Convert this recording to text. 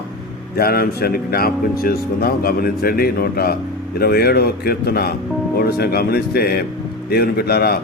ధ్యానాంశాన్ని జ్ఞాపకం చేసుకుందాం. గమనించండి, 127వ కీర్తన 3వ గమనిస్తే దేవుని బిడ్డలారా,